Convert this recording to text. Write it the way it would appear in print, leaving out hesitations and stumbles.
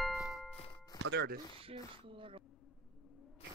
Oh, there it is.